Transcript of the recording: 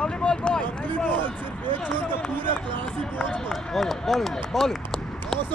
Lovely ball, boy. Lovely ball, सिर्फ एक छोड़ के पूरा क्लास ही पहुंच गया। Bowling, bowling, bowling.